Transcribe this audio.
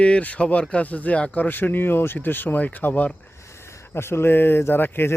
সবার কাছে যে আকর্ষণীয় শীতের সময় খাবার, আসলে যারা খেয়েছে।